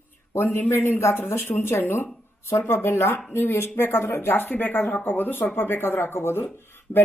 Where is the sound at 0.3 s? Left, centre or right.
Left.